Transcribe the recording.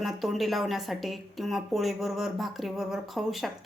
तोंडी लावण्यासाठी किंवा पोळीबरोबर भाकरीबरोबर खाऊ शकता.